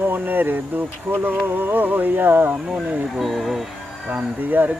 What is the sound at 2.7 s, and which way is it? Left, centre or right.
Speech, centre.